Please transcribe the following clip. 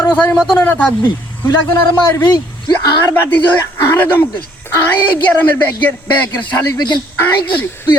রোসারির মতন না থাকবি, তুই লাগবে না আর মারবি। তুই আর বাতি যে আরে ধমক দিস. আয় এই গ্রামের ব্যাগের ব্যাগের শালিশ ব্যাগের আই করি তুই।